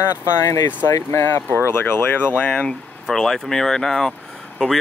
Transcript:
Not find a site map or like a lay of the land for the life of me right now, but we